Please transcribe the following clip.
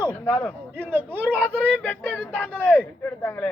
இருந்தாலும் இந்த தூர்வாசரையும் பெற்றெடுத்தாங்களே.